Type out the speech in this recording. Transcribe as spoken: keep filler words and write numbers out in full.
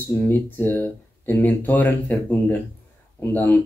Mit äh, den Mentoren verbunden. Und dann.